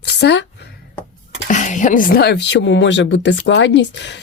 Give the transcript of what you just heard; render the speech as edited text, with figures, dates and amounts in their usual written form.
Все. Я не знаю, в чому може бути складність.